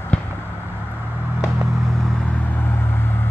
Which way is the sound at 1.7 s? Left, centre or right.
Centre.